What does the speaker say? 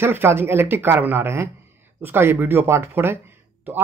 Self charging electric car बना रहे हैं, उसका ये वीडियो पार्ट 4 है। तो।